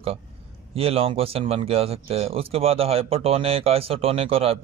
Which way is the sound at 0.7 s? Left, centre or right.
Right.